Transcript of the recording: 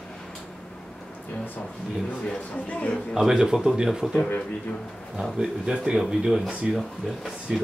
You have some video? We have some video. Where's your photo? Do you have photo? Yeah, we have video. Wait, just take a video and see. There, see.